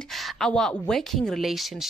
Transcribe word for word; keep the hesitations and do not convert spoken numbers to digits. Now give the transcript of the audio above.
Our working relationship.